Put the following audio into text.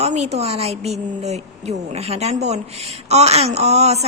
มีตัวอะไรบินเลยอยู่นะคะ ด้านบนออ่างอ